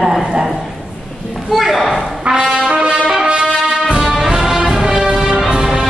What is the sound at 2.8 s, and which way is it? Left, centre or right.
Music, right.